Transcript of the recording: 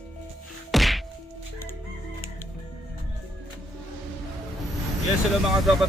Yes, hello mga tropa.